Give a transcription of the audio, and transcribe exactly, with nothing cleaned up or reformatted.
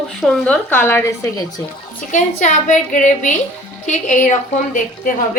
খুব সুন্দর কালার এসে গেছে। চিকেন চাপের গ্রেভি ঠিক এই রকম দেখতে হবে।